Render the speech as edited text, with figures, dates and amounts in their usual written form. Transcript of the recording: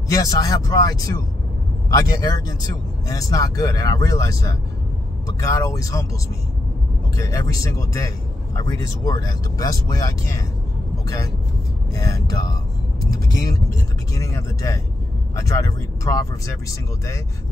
Yes, I have pride too. I get arrogant too, and it's not good, and I realize that. But God always humbles me, okay? Every single day, I read his word as the best way I can, okay? And in the beginning of the day, I try to read Proverbs every single day.